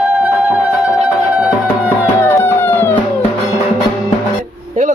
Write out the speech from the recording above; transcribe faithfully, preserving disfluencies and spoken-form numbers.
এগুলো।